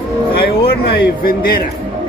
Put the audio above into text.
Ai orna i vendera.